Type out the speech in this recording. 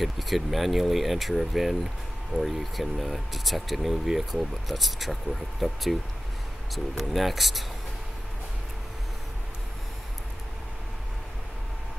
You could manually enter a VIN, or you can detect a new vehicle, but that's the truck we're hooked up to. So we'll go next.